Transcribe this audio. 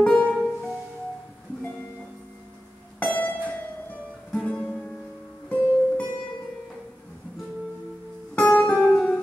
(no speech)